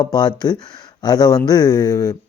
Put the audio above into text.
பார்த்து அதை வந்து.